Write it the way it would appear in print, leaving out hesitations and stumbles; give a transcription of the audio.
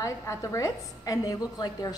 At the Ritz, and they look like they're